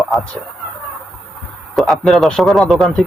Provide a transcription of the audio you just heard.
আছে। তো আপনারা দশকর্মা দোকান থেকে।